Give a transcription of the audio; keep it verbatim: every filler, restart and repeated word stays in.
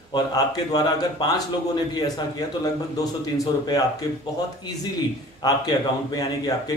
और आपके द्वारा अगर पांच लोगों ने भी ऐसा किया तो लगभग दो सौ तीन सौ रुपये आपके बहुत ईजीली आपके अकाउंट में, यानी कि आपके।